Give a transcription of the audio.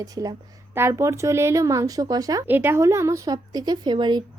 ছিলাম। তারপর চলে এলো মাংস কষা। এটা হলো আমার সব থেকে ফেভারিট।